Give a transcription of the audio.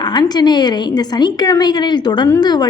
ஆஞ்சநேயரை இந்த சனிக்கிழமைகளில் தொடர்ந்து.